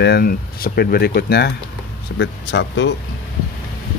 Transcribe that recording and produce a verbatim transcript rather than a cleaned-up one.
Dan speed berikutnya, speed satu.